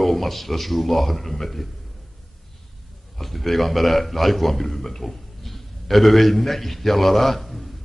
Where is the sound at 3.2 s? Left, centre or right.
Centre.